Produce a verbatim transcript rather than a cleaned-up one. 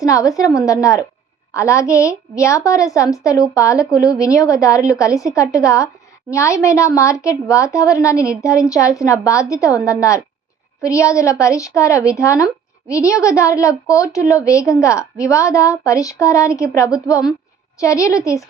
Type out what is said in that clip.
అవసరం ఉందన్నారు. అలాగే వ్యాపార సంస్థలు, పాలకులు, వినియోగదారులు కలిసికట్టుగా న్యాయమైన మార్కెట్ వాతావరణాన్ని నిర్ధారించాల్సిన బాధ్యత ఉందన్నారు. ఫిర్యాదుల పరిష్కార విధానం, వినియోగదారుల కోర్టుల్లో వేగంగా వివాద పరిష్కారానికి ప్రభుత్వం చర్యలు తీసుకో.